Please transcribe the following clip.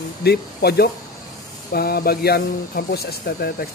Di pojok bagian kampus STT.